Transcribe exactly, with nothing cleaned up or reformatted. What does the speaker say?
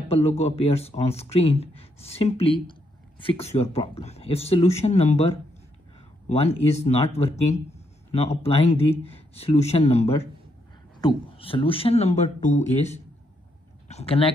Apple logo appears on screen, simply fix your problem. If solution number one is not working, now applying the solution number two. Solution number two is connect.